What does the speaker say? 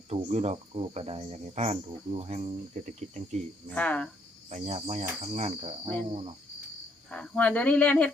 ถูกอยู่ดอกลูกก็ได้อยากให้พากันถูกอยู่แฮ่งเศรษฐกิจจั่งซี้แม่ ค่ะ ไปยากมายากทำงานก็ แม่น โอ้เนาะ ค่ะหัวเดี๋ยวนี้แล่นเฮ็ด